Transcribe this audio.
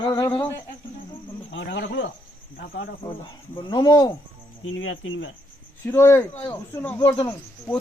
নমো। তিনবার তিনবার। শিরোয়ে বিবর্ধন।